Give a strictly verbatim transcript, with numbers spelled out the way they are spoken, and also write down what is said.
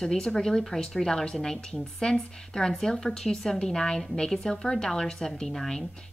So these are regularly priced three dollars and nineteen cents. They're on sale for two seventy-nine, mega sale for a dollar seventy-nine.